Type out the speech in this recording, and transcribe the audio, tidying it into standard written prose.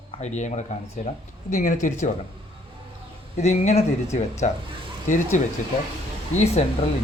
ഐഡിയയും കൂടെ കാണിച്ചു തരാം. ഇതിങ്ങനെ തിരിച്ച് വെക്കണം. ഇതിങ്ങനെ തിരിച്ച് വെച്ചിട്ട് ഈ സെൻട്രൽ.